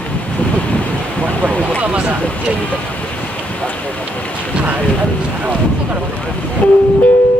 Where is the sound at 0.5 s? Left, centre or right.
Left.